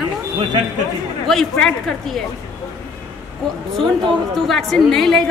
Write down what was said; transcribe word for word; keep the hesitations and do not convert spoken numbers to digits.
वो इफेक्ट करती है। वो इफेक्ट करती है। सुन, तो तू वैक्सीन नहीं लेगा।